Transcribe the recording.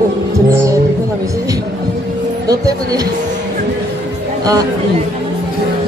듣는 게 불편함이지? 너 때문이야. 아.